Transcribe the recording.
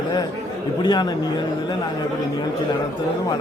இப்படியான நிகழ்வுல நாங்கள் இப்படி நிகழ்ச்சி நடத்துறதும்.